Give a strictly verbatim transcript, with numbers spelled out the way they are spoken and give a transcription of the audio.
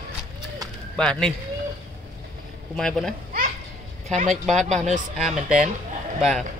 បាទនេះពុកម៉ែបងណាខាងមុខបាទបាទនៅស្អាតមែនតើបាទ។